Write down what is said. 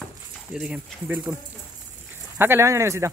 ये देखें बिल्कुल। हाँ, ले वञणे सीधा।